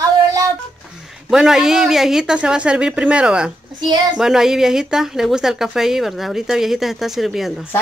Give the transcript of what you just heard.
Bueno, ahí viejita se va a servir primero, ¿va? Así es. Bueno, ahí viejita le gusta el café ahí, ¿verdad? Ahorita viejita se está sirviendo.